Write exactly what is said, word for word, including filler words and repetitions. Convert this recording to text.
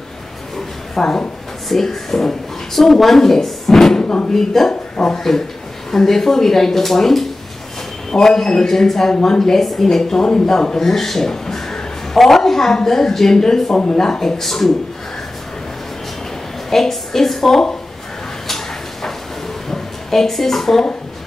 Five, six, seven. So one less to complete the octet, and therefore we write the point, all halogens have one less electron in the outermost shell. All have the general formula X two. X is for X is for